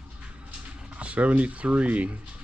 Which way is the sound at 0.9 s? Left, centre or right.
Right.